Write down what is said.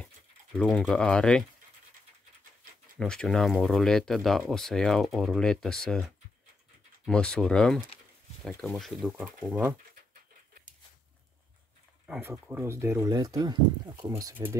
Lungă are. Nu știu, n-am o ruletă, dar o să iau o ruletă să măsurăm. Stai că mă și duc acum. Am făcut rost de ruletă. Acum să vedem.